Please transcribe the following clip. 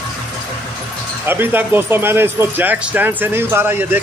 अभी तक दोस्तों मैंने इसको जैक स्टैंड से नहीं उतारा, ये देख।